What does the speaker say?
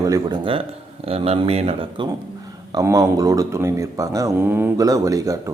வழிபடுங்க, நன்மையே நடக்கும். அம்மா உங்களோடு துணை நிற்பாங்க, உங்களை வழிகாட்டுவாங்க.